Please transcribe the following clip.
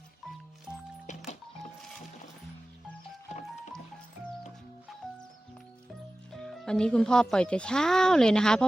วันนี้คุณพ่อปล่อยแต่เช้าเลยนะคะเพราะ